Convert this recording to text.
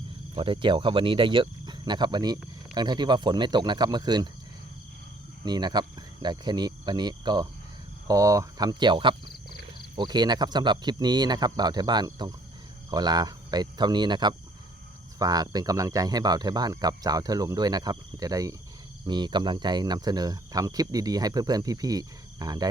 พอได้แจ่วครับวันนี้ได้เยอะนะครับ วันนี้ทั้งที่ว่าฝนไม่ตกนะครับ เมื่อคืน นี่นะครับ ได้แค่นี้วันนี้ก็ พอทำแจ่วครับ โอเคนะครับสำหรับคลิปนี้นะครับบ่าวไทยบ้านต้อง ขอลาไปเท่านี้นะครับ ฝากเป็นกำลังใจให้บ่าวไทยบ้านกับสาวเทอลมด้วยนะครับ จะได้ มีกำลังใจนำเสนอทำคลิปดีๆ ให้เพื่อนๆพี่ๆได้